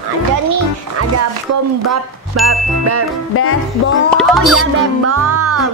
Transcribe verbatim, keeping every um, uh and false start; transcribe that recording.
Ada nih, ada bom bab bab bab bab bom. Oh ya, bab bom.